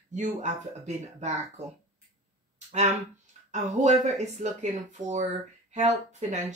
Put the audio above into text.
You have been back. Whoever is looking for help financially.